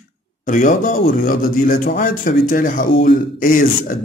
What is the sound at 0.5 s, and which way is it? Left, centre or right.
A man's voice, left.